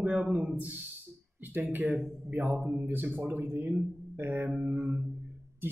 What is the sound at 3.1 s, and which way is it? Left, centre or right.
Speech, right.